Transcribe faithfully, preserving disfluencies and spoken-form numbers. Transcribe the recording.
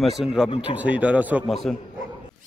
Rabbim kimseyi dara sokmasın.